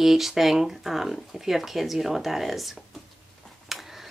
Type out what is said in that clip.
thing. If you have kids, you know what that is.